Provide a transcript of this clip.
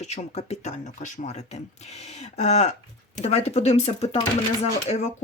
Причому капітально кошмарити. Давайте подивимося, питали мене за евакуацію.